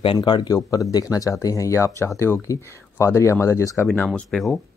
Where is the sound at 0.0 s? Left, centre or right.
Centre.